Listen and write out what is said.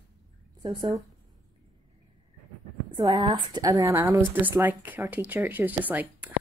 So-so. So I asked, and then Anne was just like, our teacher, she was just like,